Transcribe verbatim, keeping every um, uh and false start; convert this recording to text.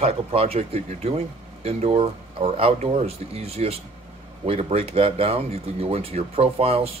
Type of project that you're doing, indoor or outdoor, is the easiest way to break that down. You can go into your profiles.